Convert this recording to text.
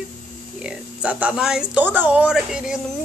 E é Satanás toda hora querendo.